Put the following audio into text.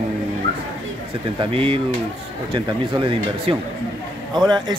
70.000, 80.000 soles de inversión. Ahora,